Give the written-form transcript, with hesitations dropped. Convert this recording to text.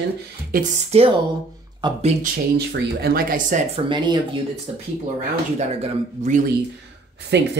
It's still a big change for you. And like I said, for many of you, it's the people around you that are going to really think